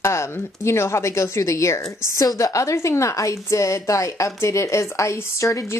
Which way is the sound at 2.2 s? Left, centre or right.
Left.